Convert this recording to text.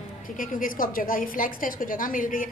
ठीक है, क्योंकि इसको अब जगह, ये फ्लेक्स्ड है, इसको जगह मिल रही है।